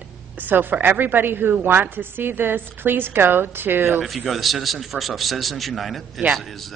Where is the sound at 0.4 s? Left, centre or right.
Right.